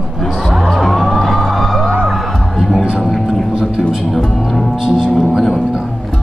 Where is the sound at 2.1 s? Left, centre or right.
Centre.